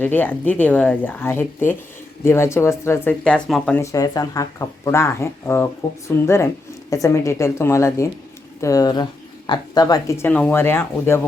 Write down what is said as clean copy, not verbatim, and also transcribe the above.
Already आधी देवा आहेत ते देवाचे वस्त्राचे त्याच मापाने शिवायचा. आणि हा कपडा आहे, खूप सुंदर आहे. याचा मी डिटेल तुम्हाला देईन. तर आत्ता बाकीच्या नऊवाऱ्या उद्या.